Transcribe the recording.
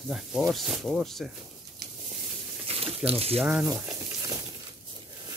Dai, forse, forse. Piano piano.